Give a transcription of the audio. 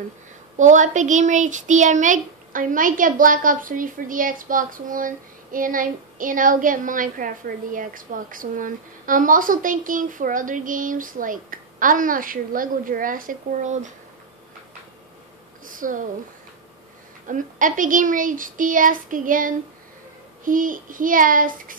Well, Epic Gamer HD, I might get Black Ops 3 for the Xbox One, and I'll get Minecraft for the Xbox One. I'm also thinking for other games like, I'm not sure, Lego Jurassic World. So, Epic Gamer HD asks again. He asks,